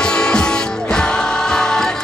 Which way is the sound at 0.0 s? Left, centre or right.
Centre.